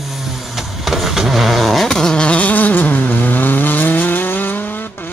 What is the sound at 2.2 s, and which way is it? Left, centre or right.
Vehicle, left.